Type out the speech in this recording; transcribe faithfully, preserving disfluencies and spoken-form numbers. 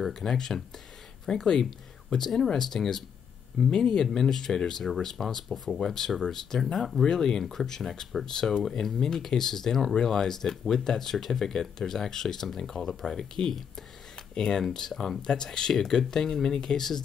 Connection. Frankly, what's interesting is many administrators that are responsible for web servers, they're not really encryption experts. So in many cases, they don't realize that with that certificate, there's actually something called a private key. And um, that's actually a good thing in many cases.